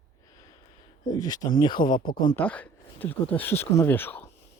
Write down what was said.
Gdzieś tam nie chowa po kątach, tylko to jest wszystko na wierzchu.